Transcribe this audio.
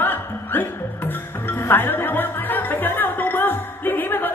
เฮ้ย ตายแล้วทุกคนไปเจอหน้าประตูเมืองรีบหนีไปก่อน